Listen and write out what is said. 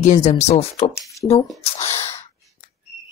Against themselves. No.